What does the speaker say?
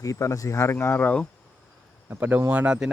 Kita na si Haring Araw. Napadamuhan natin.